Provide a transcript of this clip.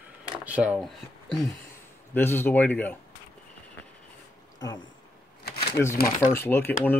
So this is the way to go. This is my first look at one of